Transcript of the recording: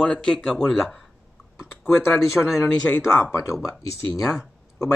Boleh cake, nggak boleh lah. Kue tradisional Indonesia itu apa coba isinya?